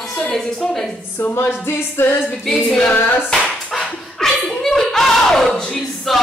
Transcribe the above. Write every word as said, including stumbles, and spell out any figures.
So there's a song that is so much distance between, between us. I knew it. Oh, Jesus.